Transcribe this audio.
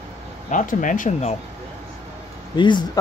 Not to mention though, these